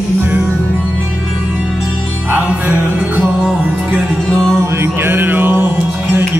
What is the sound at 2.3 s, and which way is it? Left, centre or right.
Music, right.